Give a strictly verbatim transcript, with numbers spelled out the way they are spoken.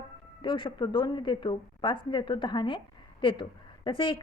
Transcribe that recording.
देऊ शकतो, दोनने देतो, पाचने देतो, दहाने देतो. त्याचं एक.